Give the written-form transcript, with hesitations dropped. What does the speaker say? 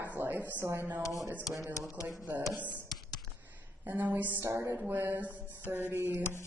Half-life, so I know it's going to look like this. And then we started with 30.